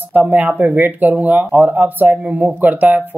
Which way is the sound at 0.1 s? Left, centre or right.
Right.